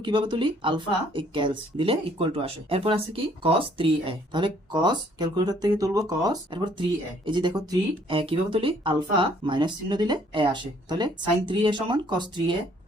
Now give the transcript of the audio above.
কিভাবে তুলি? Alpha equals দিলে ইকুয়াল টু আসে। এরপর আছে কি? cos 3a। তাহলে cos calculator থেকে তুলবো cos, এরপর 3a। এই যে দেখো, 3a কিভাবে তুলি? আলফা মাইনাস চিহ্ন দিলে a আসে। তাহলে sin 3a সমান cos 3a।